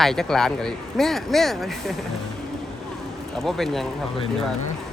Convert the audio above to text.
จักหลานก็เลยแม่แม่ ก็บ่เป็นหยังครับ บ่เป็นหยัง ที่ว่า